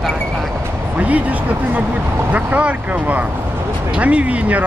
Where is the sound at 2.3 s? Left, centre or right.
Centre.